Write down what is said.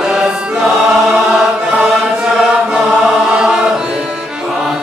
Răsplata cea mare.